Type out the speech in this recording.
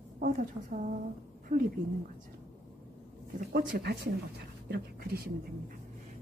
뻗어줘서 풀잎이 있는 것처럼, 그래서 꽃을 받치는 것처럼 이렇게 그리시면 됩니다.